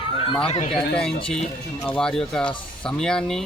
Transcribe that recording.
మాకు కేటాయించి వారి యొక్క సమయాన్ని.